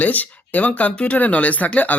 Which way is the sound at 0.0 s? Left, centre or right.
Left.